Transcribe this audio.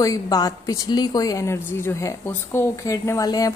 कोई बात, पिछली कोई एनर्जी जो है उसको उखेड़ने वाले हैं।